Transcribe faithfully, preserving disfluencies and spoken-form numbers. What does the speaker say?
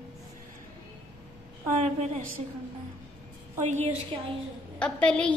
और फिर ऐसे करना है और ये उसके आईज। अब पहले।